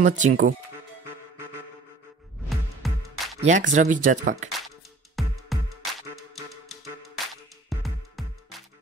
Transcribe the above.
Odcinku. Jak zrobić jetpack?